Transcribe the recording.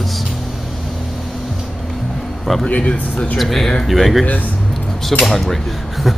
Robert? You gonna do this as a trick right here? You angry? This? I'm super hungry.